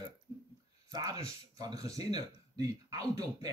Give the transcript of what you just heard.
Vaders van de gezinnen die autopech.